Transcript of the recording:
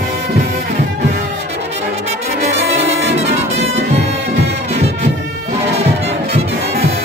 (no speech)